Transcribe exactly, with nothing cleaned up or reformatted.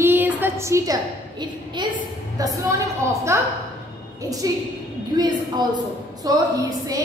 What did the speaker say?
He is the cheater. It is the synonym of the intrigues also. So he is saying.